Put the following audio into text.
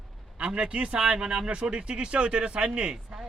আপনি কি চান, মানে আপনার সঠিক চিকিৎসা হইতে এটা চান নি?